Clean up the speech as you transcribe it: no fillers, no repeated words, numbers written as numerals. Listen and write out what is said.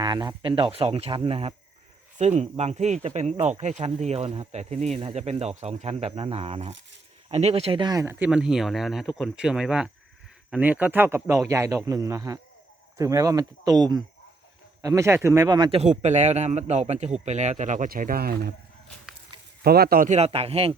นะครับ เป็นดอกสองชั้นนะครับ ซึ่งบางที่จะเป็นดอกแค่ชั้นเดียวนะครับ แต่ที่นี่นะจะเป็นดอกสองชั้นแบบหนาๆนะฮะ อันนี้ก็ใช้ได้นะที่มันเหี่ยวแล้วนะทุกคนเชื่อไหมว่า อันนี้ก็เท่ากับดอกใหญ่ดอกหนึ่งนะฮะ ถึงแม้ว่ามันจะตูม ไม่ใช่ถึงแม้ว่ามันจะหุบไปแล้วนะดอกมันจะหุบไปแล้ว แต่เราก็ใช้ได้นะครับ เพราะว่าตอนที่เราตากแห้ง